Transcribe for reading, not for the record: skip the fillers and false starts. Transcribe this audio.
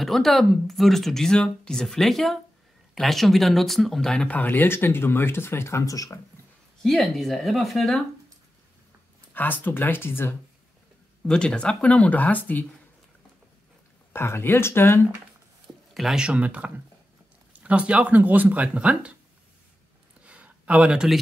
Mitunter würdest du diese Fläche gleich schon wieder nutzen, um deine Parallelstellen, die du möchtest, vielleicht dran zu schreiben. Hier in dieser Elberfelder hast du gleich diese, wird dir das abgenommen und du hast die Parallelstellen gleich schon mit dran. Du hast hier auch einen großen breiten Rand, aber natürlich